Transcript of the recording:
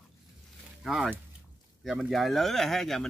Rồi, giờ mình dời lưới rồi ha, giờ mình.